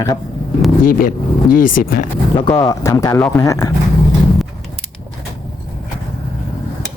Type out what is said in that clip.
นะครับ21 20ฮะแล้วก็ทำการล็อกนะฮะ